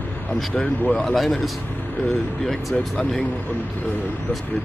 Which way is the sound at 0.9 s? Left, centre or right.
Centre.